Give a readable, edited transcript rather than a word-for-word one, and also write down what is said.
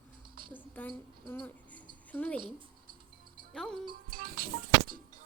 Dur, ben ona şunu vereyim. Ya.